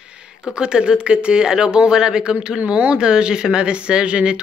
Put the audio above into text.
Coucou, toi de l'autre côté. Alors bon, voilà, mais comme tout le monde, j'ai fait ma vaisselle, j'ai nettoyé.